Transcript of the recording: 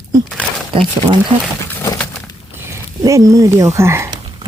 ตาสะออนค่ะ เว้นมือเดียวค่ะ